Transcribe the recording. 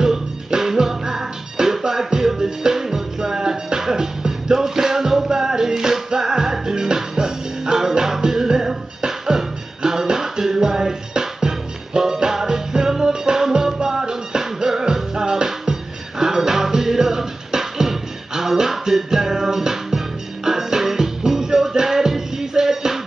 Look in her eye if I give this thing a try. Don't tell nobody if I do. I rocked it left, I rocked it right. Her body trembled from her bottom to her top. I rocked it up, I rocked it down. I said, who's your daddy? She said,